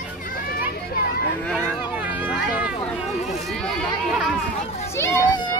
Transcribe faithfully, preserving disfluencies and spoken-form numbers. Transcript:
En, uh...